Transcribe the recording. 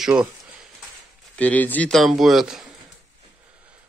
Что впереди там будет.